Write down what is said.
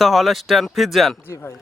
Holstein Friesian. জি ভাই।